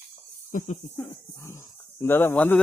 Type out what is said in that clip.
இந்த தான் வந்தது.